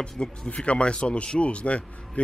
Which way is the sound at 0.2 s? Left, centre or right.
Centre.